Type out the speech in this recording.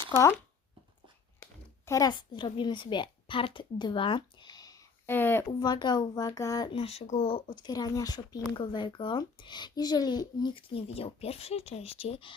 Teraz zrobimy sobie part 2. Uwaga, uwaga, naszego otwierania shoppingowego. Jeżeli nikt nie widział pierwszej części,